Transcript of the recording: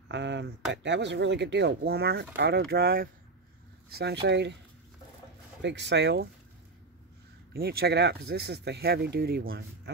But that was a really good deal. Walmart, AutoDrive, sunshade, big sale. You need to check it out because this is the heavy duty one.